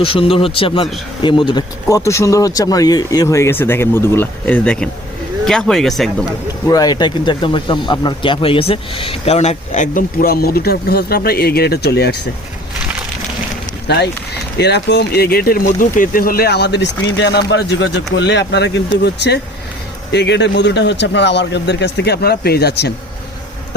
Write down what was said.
সুন্দর হচ্ছে আপনার এই মধুটা, কত সুন্দর হচ্ছে আপনার ইয়ে হয়ে গেছে। দেখেন মধুগুলা, এই যে দেখেন ক্যাপ হয়ে গেছে একদম পুরো, এটা কিন্তু একদম একদম আপনার ক্যাপ হয়ে গেছে, কারণ একদম পুরা মধুটা আপনার হচ্ছে আপনার এ গ্রেডে চলে আসছে। তাই এরকম এ গ্রেডের মধু পেতে হলে আমাদের স্ক্রিন দেওয়া নাম্বারে যোগাযোগ করলে আপনারা কিন্তু হচ্ছে এ গ্রেডের মধুটা হচ্ছে আপনারা আমাদের কাছ থেকে আপনারা পেয়ে যাচ্ছেন।